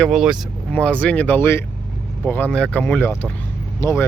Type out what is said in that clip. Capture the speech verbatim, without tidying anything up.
Виявилось, в магазині дали поганий акумулятор. Новий.